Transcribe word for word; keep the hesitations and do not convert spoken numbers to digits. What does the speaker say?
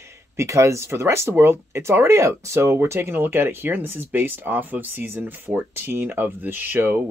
Because for the rest of the world, it's already out. So we're taking a look at it here, and this is based off of season fourteen of the show.